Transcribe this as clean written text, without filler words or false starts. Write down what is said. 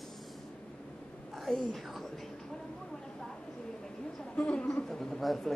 Ay, joder. Está a punto de.